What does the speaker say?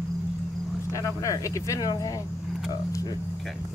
What's that over there? It can fit it on hand. Oh, shit. Okay.